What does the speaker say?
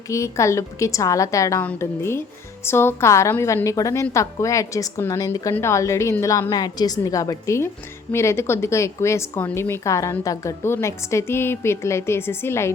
కల్లుప్పుకి చాలా తేడా ఉంటుంది. సో కారం ఇవన్నీ కూడా నేను తక్కువే యాడ్ చేసుకున్నాను, ఎందుకంటే ఆల్రెడీ ఇందులో అమ్మ యాడ్ చేసింది కాబట్టి. మీరైతే కొద్దిగా ఎక్కువ వేసుకోండి మీ కారాన్ని తగ్గట్టు. నెక్స్ట్ అయితే ఈ పీతలు అయితే వేసేసి లైట్.